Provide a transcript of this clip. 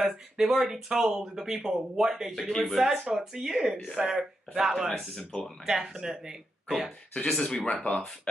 They've already told the people what they should even search for to use. Yeah. So that works. Is important. Definitely. Cool. Yeah. So just as we wrap off,